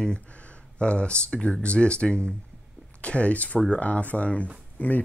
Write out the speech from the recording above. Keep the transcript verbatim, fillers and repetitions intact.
Uh, your existing case for your iPhone. Me.